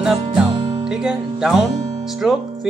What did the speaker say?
Up down, ठीक है, down stroke.